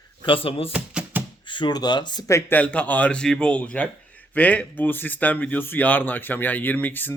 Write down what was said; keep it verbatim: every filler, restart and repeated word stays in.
Kasamız şurada. Spec Delta R G B olacak. Ve bu sistem videosu yarın akşam, yani yirmi ikisinde.